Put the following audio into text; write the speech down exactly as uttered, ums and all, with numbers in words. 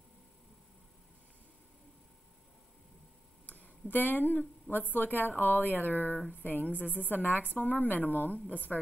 Then let's look at all the other things. Is this a maximum or minimum? This first.